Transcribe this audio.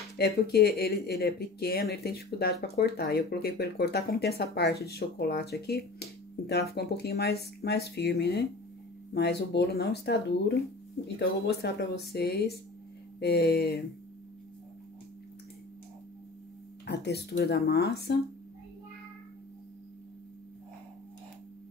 É porque ele é pequeno, ele tem dificuldade pra cortar. E eu coloquei pra ele cortar, como tem essa parte de chocolate aqui, então ela ficou um pouquinho mais firme, né? Mas o bolo não está duro. Então, eu vou mostrar pra vocês a textura da massa.